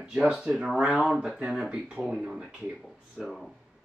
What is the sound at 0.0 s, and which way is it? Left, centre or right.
Speech, centre.